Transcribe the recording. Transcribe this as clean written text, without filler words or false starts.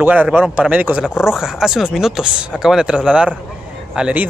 Lugar arribaron paramédicos de la Cruz Roja. Hace unos minutos acaban de trasladar al herido.